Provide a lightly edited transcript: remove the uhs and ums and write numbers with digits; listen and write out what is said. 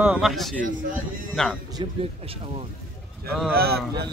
محشي. نعم. جبنة قشقوان.